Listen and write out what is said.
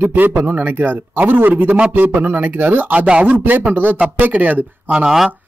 Play பண்ணணும்னு நினைக்கிறாரு. அவர் ஒரு விதமா ப்ளே பண்ணணும்னு நினைக்கிறாரு. அதை அவர் ப்ளே பண்றது தப்பே கிடையாது. ஆனா